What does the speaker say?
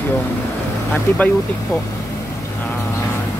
Yung antibiotic po.